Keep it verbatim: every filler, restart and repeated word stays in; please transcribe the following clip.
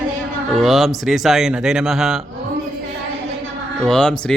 ఓం శ్రీ సాయి నదే నమః. ఓం శ్రీ.